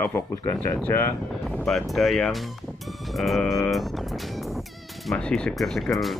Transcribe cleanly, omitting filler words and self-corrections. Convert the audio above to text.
Fokuskan saja pada yang masih seger-seger.